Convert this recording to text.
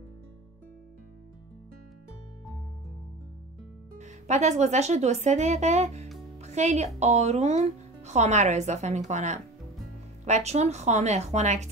بعد از گذشت 2-3 دقیقه خیلی آروم خامه رو اضافه می‌کنم و چون خامه خنک.